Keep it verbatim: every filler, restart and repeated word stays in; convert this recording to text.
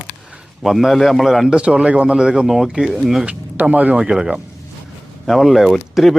വന്നാൽ നമ്മളെ രണ്ട് സ്റ്റോറിലേക്ക് വന്നാൽ ഇതൊക്കെ നോക്കി നിങ്ങൾക്ക് ഇഷ്ടംമാതിരി നോക്കിയെടുക്കാം. ഞാൻ പറഞ്ഞില്ലേ, ഒത്തിരി.